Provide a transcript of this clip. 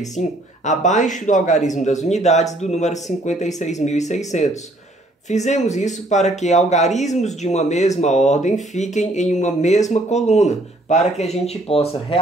Abaixo do algarismo das unidades do número 56.600. Fizemos isso para que algarismos de uma mesma ordem fiquem em uma mesma coluna, para que a gente possa